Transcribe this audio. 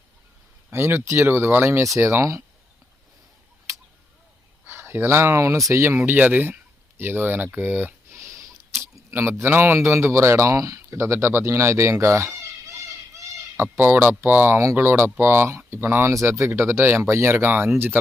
570 வாழையுமே சேதம். இதெல்லாம் ஒன்றும் செய்ய முடியாது. ஏதோ எனக்கு நம்ம தினம் வந்து வந்து போகிற இடம். கிட்டத்தட்ட பார்த்திங்கன்னா இது எங்கள் அப்பாவோட அப்பா, அவங்களோட அப்பா, இப்போ நான் சேர்த்து கிட்டத்தட்ட என் பையன் இருக்கான். 5.